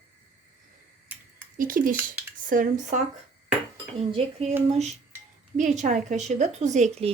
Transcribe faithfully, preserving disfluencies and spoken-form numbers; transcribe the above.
iki diş sarımsak ince kıyılmış, bir çay kaşığı da tuz ekleyeceğim.